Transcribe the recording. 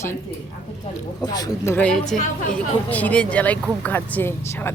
খুব সুন্দর হয়েছে। এই যে খুব খিদের জ্বালায় খুব খাচ্ছে সারা।